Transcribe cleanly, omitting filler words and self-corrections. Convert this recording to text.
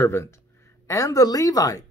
And the Levite.